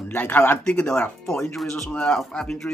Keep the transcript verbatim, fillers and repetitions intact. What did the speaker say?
Like I, I think there were four injuries or something, like that, or five injuries.